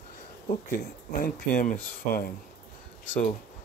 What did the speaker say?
Okay, 9 p.m. is fine. So.